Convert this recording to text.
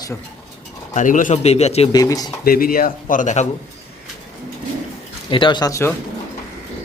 আর এগুলো সব বেবি আছে, বেবিরিয়া পরে দেখাবো। এটাও 700।